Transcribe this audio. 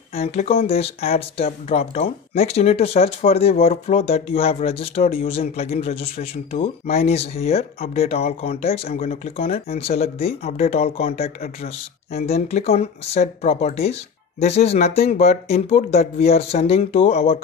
and click on this add step drop down. Next, you need to search for the workflow that you have registered using plugin registration tool. Mine is here, update all contacts. I'm going to click on it and select the update all contact address and then click on set properties. This is nothing but input that we are sending to our